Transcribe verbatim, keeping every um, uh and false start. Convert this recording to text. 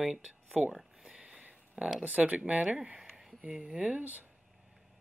Four. Uh, the subject matter is